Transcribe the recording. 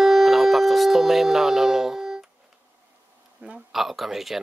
A naopak to ztlumím na nulu No. a okamžitě.